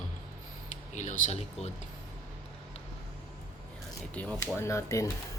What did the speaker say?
Ilaw sa likod. Yan, ito yung upuan natin.